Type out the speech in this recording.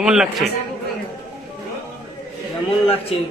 কেমন লাগছে? কেমন লাগছে?